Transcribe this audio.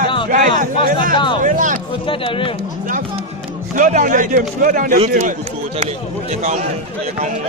Down, down, down. Protect the rim. Slow down the game, slow down the game.